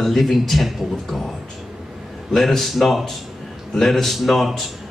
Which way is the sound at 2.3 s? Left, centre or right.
Centre.